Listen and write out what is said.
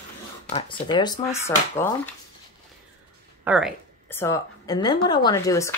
All right, so there's my circle. All right, so, and then what I want to do is